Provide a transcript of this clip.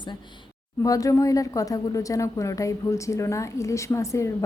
ভদ্রমহিলার কথাগুলো যেন কোনোটাই ভুল ছিল না। ইলিশ মাছের।